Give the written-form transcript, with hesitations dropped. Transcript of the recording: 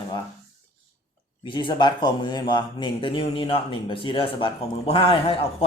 ເຫັນບໍ່? ວິທີສະບັດຂໍ້ມືເຫັນບໍ່? ເໜັງແຕ່ນິ້ວນີ້ເນາະ ເໜັງແບບຊີ້ເດີ ສະບັດຂໍ້ມື ບໍ່ໃຫ້ເອົາຂໍ້